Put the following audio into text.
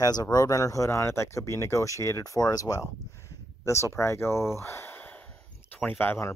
Has a Roadrunner hood on it that could be negotiated for as well. This will probably go 2,500.